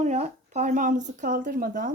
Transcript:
Sonra parmağımızı kaldırmadan.